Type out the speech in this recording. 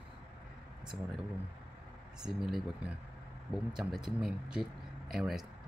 Số đầy đủ luôn. Jimmy Liquid nè, 409 men Street Everest.